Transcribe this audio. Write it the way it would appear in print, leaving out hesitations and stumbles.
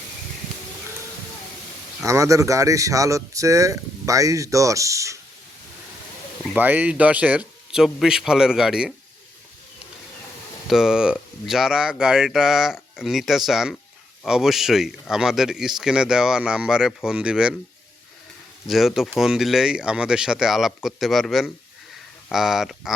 আমাদের গাড়ির সাল হচ্ছে 22/10, 22/10-এর 24 ফালের গাড়ি। তো যারা গাড়িটা নিতে চান অবশ্যই আমাদের স্ক্রিনে দেওয়া নাম্বারে ফোন দিবেন, যেহেতু ফোন দিলেই আমাদের সাথে আলাপ করতে পারবেন। আর।